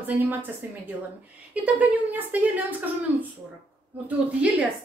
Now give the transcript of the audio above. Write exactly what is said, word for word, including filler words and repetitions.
Заниматься своими делами. И так они у меня стояли, я вам скажу, минут сорок. Вот, вот еле.